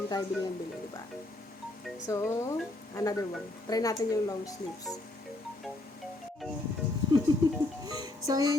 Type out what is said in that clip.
Tayo bili ng bili, di ba? So, another one. Try natin yung long sleeves. So, ayan.